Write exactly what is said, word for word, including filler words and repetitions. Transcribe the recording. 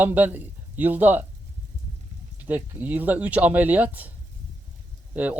Ben yılda bir dakika, yılda üç ameliyat, e,